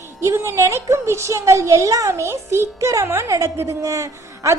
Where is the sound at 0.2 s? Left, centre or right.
Right.